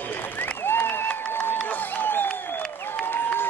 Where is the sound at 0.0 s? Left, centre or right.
Left.